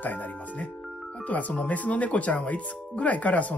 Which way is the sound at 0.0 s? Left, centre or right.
Left.